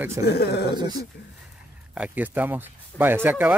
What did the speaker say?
Excelente, entonces aquí estamos. Vaya, se acaba.